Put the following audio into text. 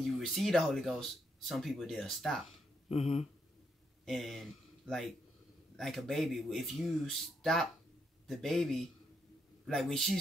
You receive the Holy Ghost, some people they'll stop. Mm-hmm. And like a baby, if you stop the baby, like when she